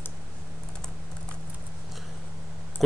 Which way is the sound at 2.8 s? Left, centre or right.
Centre.